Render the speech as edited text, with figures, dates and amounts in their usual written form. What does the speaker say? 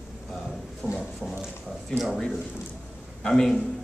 From a female reader. I mean,